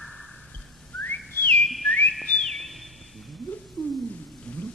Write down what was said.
(no speech)